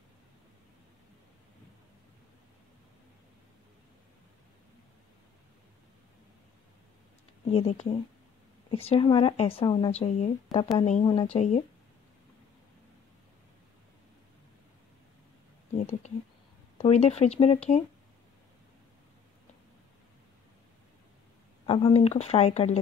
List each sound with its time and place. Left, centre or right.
7.4 s speech: centre
16.7 s speech: centre
21.6 s speech: centre